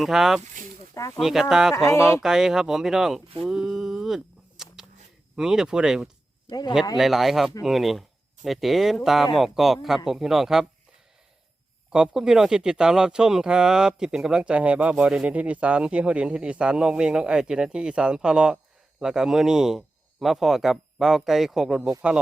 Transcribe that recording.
ครับ นี่กระตาของเบาไก่ครับผมพี่น้องปื๊ด มีแต่ผู้ใด เฮ็ดหลาย ๆ ครับ มือนี่ได้เต็มตาหมอกกอกครับ ผมพี่น้องครับ ขอบคุณพี่น้องที่ติดตามรับชมครับ ที่เป็นกำลังใจให้บ้าบอยเดนที่อีสานพี่เฮาเดนที่อีสานน้องเมงน้องไอจีนที่อีสานพาเลาะแล้วก็มือนี้มาพอกับบ่าวไก่โคกรถบกพาเลาะ